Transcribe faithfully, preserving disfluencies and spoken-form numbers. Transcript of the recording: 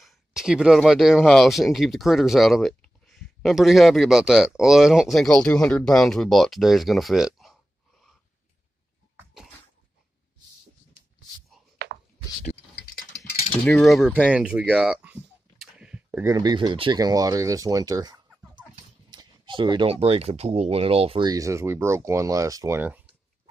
To keep it out of my damn house and keep the critters out of it. I'm pretty happy about that, although I don't think all two hundred pounds we bought today is gonna fit. Stupid. The new rubber pans we got are gonna be for the chicken water this winter, so we don't break the pool when it all freezes. We broke one last winter.